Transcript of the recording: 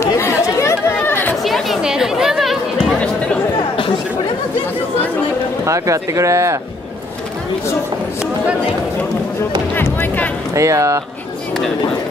早くやってくれ。はい、もう一回。いいよ。